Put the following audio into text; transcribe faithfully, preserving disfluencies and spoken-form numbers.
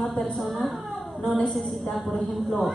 Persona no necesita, por ejemplo,